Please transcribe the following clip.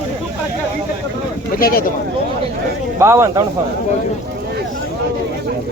કેટલા કે તમારે? 52 300.